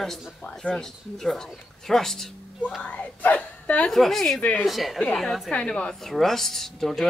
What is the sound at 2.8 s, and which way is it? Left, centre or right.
Speech, left.